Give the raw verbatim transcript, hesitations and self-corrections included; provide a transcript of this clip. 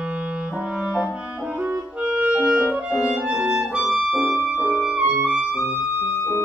(no speech)